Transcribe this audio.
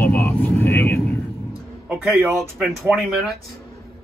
Them off. Hang in there. Okay, y'all, it's been 20 minutes.